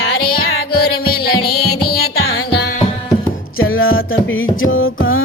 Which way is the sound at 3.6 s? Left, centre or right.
Left.